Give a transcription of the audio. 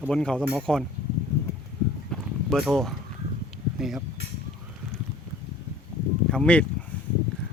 ตำบลเขาสมอคอน เบอร์โทร นี่ครับ ทำมีด